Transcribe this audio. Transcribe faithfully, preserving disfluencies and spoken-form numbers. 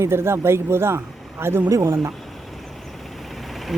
தான் பைக் போதான், அது முடி குளம் தான்.